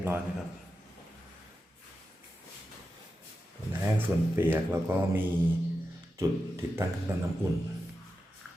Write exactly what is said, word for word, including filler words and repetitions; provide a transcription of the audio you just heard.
ร้อยนะครับ ส่วนแห้งส่วนเปียกแล้วก็มี จุดติดตั้งเครื่องทำน้ำอุ่น